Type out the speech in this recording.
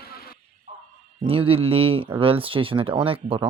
New Delhi rail station এটা অনেক বড়।